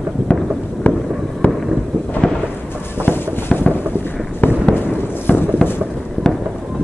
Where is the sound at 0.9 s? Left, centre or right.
Left.